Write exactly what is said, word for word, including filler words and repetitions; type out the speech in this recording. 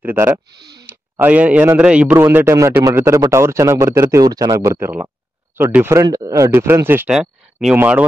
ಇದ್ದಾರೆ. ಏನಂದರೆ ಇಬ್ಬರು ಒಂದೇ ಟೈಮ್ ನಾಟಿ ಮಾಡಿರ್ತಾರೆ, ಬಟ್ ಅವ್ರು ಚೆನ್ನಾಗಿ ಬರ್ತಿರುತ್ತೆ, ಇವ್ರು ಚೆನ್ನಾಗಿ ಬರ್ತಿರಲ್ಲ. So different difference ಇಷ್ಟೇ. ನೀವು ಮಾಡುವ.